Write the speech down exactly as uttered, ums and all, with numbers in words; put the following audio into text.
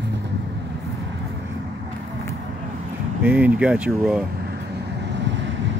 And you got your uh,